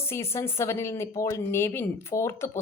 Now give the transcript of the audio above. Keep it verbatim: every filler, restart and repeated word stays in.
Season സെവനിൽ നിന്നിപ്പോൾ Nevin fourth.